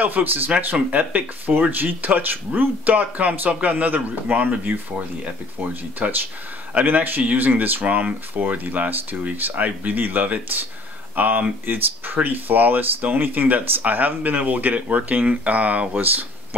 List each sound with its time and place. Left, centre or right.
0.0 s speech: right